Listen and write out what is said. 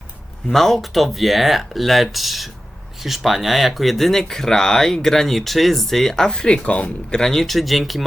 Mało kto wie, lecz Hiszpania jako jedyny kraj graniczy z Afryką. Graniczy dzięki